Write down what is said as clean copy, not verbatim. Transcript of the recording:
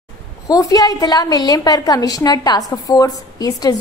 खुफिया इतला मिलने पर commissioner task force east.